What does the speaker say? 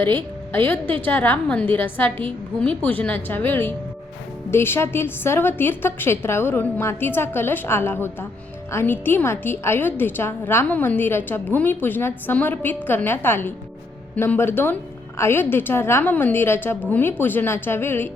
1, अयोध्येच्या राम मंदिरासाठी भूमिपूजनाच्या वेळी देशातील सर्व तीर्थक्षेत्रावरून मातीचा कलश आला होता आणि ती माती अयोध्येच्या राम मंदिराच्या भूमिपूजनात समर्पित करण्यात आली. नंबर 2, अयोध्येच्या राम मंदिराच्या भूमिपूजनाच्या वेळी.